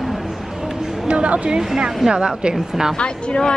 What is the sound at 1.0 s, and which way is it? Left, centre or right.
Speech, right.